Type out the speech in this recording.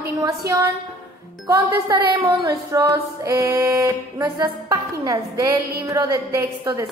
Continuación, contestaremos nuestras páginas del libro de texto de